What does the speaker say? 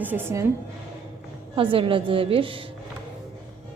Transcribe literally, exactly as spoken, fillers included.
Kilisesi'nin hazırladığı bir.